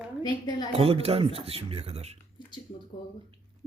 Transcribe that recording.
Renklerle Kola bir tane mi çıktı şimdiye kadar? Hiç çıkmadık oldu.